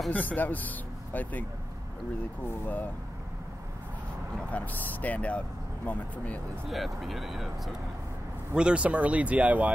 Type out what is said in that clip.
That was, I think, a really cool, kind of standout moment for me, at least. Yeah, at the beginning, yeah, certainly. Were there some early DIY